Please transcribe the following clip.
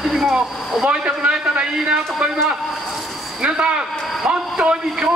にも覚えてもらえたらいいなと思います。皆さん、本当に今日。